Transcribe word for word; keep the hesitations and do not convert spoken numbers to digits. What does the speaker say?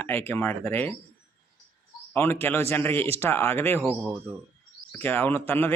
ಆಯ್ಕೆ ಮಾಡಿದರೆ ಅವನು ಕೆಲವು ಜನರಿಗೆ ಇಷ್ಟ ಆಗದೇ ಹೋಗಬಹುದು. ಅವನು ತನ್ನದೇ.